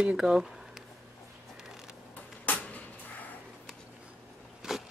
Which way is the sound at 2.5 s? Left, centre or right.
Left.